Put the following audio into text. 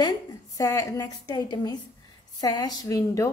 Then next item is sash window.